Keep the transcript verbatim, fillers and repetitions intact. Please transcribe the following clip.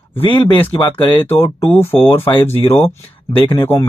Wheel base की बात करें तो to four five zero देखने को।